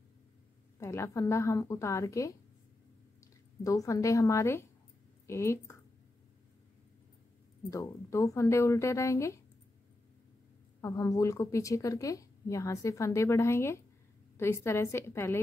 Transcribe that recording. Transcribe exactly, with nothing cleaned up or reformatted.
पहला फंदा हम उतार के दो फंदे हमारे, एक दो, दो फंदे उल्टे रहेंगे। अब हम वूल को पीछे करके यहाँ से फंदे बढ़ाएंगे। तो इस तरह से पहले।